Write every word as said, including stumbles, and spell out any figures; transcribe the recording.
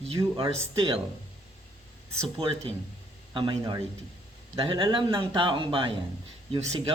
You are still supporting a minority. Dahil alam ng taong bayan, yung sigaw.